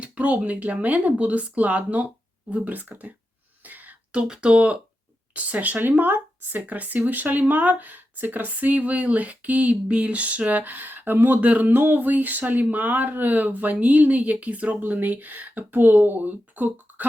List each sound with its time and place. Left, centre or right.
0.0 s speech: right
3.6 s a sound: right
4.1 s speech: centre; by 11.3 s right
11.3 s speech: right